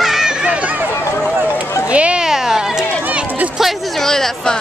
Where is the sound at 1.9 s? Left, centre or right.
Right.